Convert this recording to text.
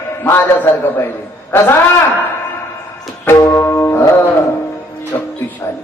माझ्यासारखं पाहिजे. कसा? हा, शक्तिशाली.